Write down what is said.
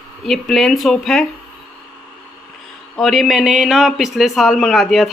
ये plane soap है और ये मैंने ना पिछले साल मंगा दिया था।